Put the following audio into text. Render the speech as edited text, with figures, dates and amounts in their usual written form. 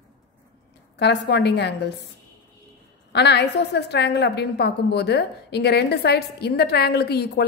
Corresponding angles. ஆனால் isosceles triangle அப்படின்னு பார்க்கும்போது இங்கே ரெண்டு சைட்ஸ் இந்த ட்ரையாங்கிளுக்கு ஈக்குவலாக.